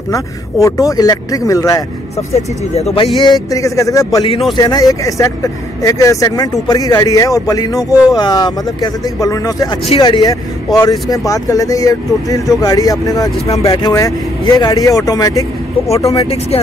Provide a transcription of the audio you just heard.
अपना auto electric मिल रहा है, सबसे अच्छी चीज़ है। तो भाई ये एक तरीके से कह सकते हैं बलेनो से ना एक सेगमेंट ऊपर की गाड़ी है, और बलेनो को मतलब कह सकते हैं कि बलेनो से अच्छी गाड़ी है। और इसमें बात कर लेते हैं, ये टोटल जो गाड़ी है अपने का जिसमें हम बैठे हुए हैं, ये गाड़ी है ऑटोमेटिक। तो ऑटोमेटिक्स के